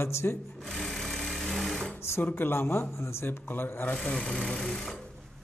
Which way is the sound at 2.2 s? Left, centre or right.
Left.